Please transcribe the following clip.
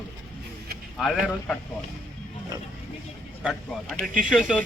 అదే రోజు కట్టుకోవాలి. అంటే టిష్యూస్.